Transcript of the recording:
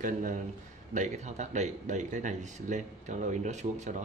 Cần là đẩy cái thao tác đẩy đẩy cái này lên cho nó rớt xuống, sau đó.